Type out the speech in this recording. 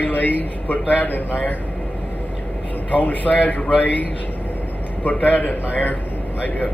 Leaves, put that in there. Some Tony Chachere's, put that in there. Maybe a